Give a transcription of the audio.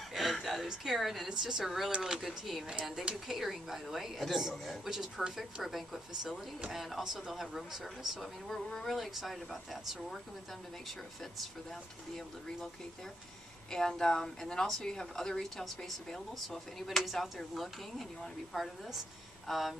And there's Karen, and it's just a really, really good team. And they do catering, by the way. I didn't know that. Which is perfect for a banquet facility. And also they'll have room service. So, I mean, we're really excited about that. So we're working with them to make sure it fits for them to be able to relocate there. And then also you have other retail space available. So if anybody is out there looking and you want to be part of this,